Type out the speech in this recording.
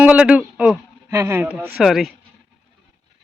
জঙ্গলে ও হ্যাঁ হ্যাঁ, সরি।